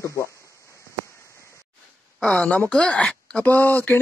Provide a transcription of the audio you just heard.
പോവാം. നമുക്ക് അപ്പോൾ കെണി.